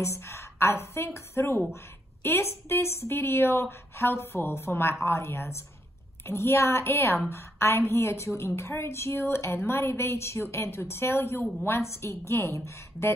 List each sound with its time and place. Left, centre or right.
0.0 s a woman's voice: left